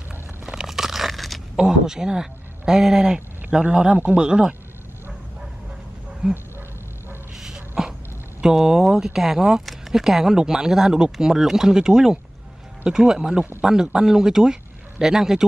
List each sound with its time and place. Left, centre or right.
0.5 s crunch: centre
1.6 s a man's voice: centre
6.2 s speech: centre
7.3 s dog: centre
8.4 s speech: centre